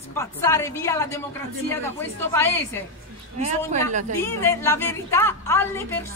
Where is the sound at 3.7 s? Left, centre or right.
Centre.